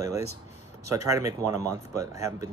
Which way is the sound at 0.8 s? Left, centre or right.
Centre.